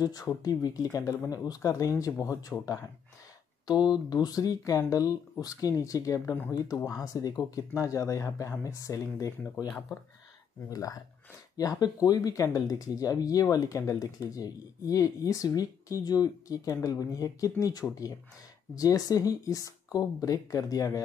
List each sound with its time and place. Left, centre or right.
0.0 s speech: left
4.1 s speech: left
9.7 s speech: left
10.7 s speech: left